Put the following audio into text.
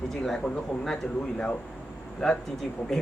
จริงๆ หลายคนก็คงน่าจะรู้อยู่แล้ว และจริงๆ ผมเอง